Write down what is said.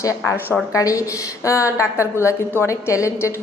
আর সরকারি ডাক্তারগুলো কিন্তু অনেক ট্যালেন্টেড।